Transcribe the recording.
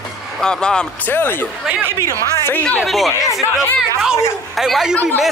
I'm telling you. It be the mind. Seen that boy. Hey, why you be messing?